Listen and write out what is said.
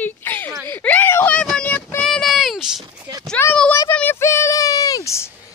Run away from your feelings! Drive away from your feelings!